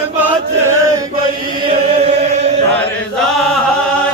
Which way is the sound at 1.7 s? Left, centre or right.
Right.